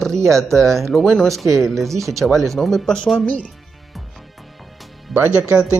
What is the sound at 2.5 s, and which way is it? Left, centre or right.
Speech, centre.